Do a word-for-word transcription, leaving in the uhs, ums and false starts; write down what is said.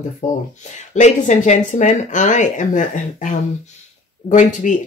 Wonderful. Ladies and gentlemen, I am uh, um, going to be